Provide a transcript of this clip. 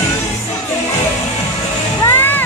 Wow!